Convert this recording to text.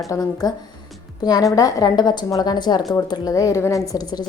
കേട്ടോ നിങ്ങൾക്ക്. അപ്പോൾ ഞാനിവിടെ 2 പച്ചമുളകാണ് ചേർത്ത് കൊടുത്തിട്ടുള്ളത്. എരിവിനനുസരിച്ചിട്ട്.